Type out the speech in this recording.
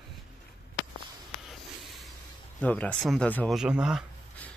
Dobra, sonda założona.